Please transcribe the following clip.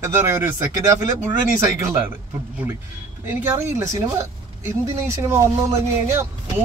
എന്താ പറയുക, ഒരു സെക്കൻഡ് ഹാഫിലെ മുഴുവൻ ഈ സൈക്കിളിലാണ് പുള്ളി. പിന്നെ എനിക്കറിയില്ല സിനിമ എന്തിനാ ഈ സിനിമ വന്നതെന്ന് പറഞ്ഞു കഴിഞ്ഞാൽ.